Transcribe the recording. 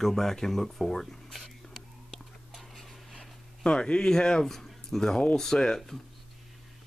Go back and look for it. Alright, here you have the whole set.